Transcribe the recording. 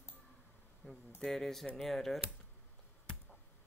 If there is any error.